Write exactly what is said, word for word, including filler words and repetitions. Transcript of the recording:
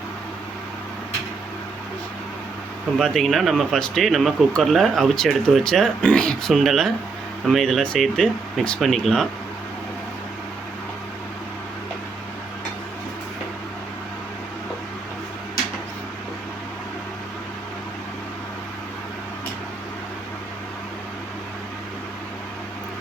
இப்போ பார்த்திங்கன்னா நம்ம ஃபஸ்ட்டு நம்ம குக்கரில் அவிச்சு எடுத்து வச்ச சுண்டலை நம்ம இதில் சேர்த்து மிக்ஸ் பண்ணிக்கலாம்.